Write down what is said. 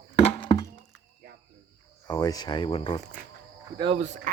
เอาไว้ใช้บนรถ